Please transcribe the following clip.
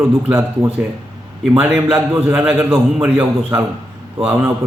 દુઃખ લાગતું હશે. એ માને એમ લાગતું હશે કે આના કરતાં હું મરી જાઉં તો સારું. તો આના ઉપર.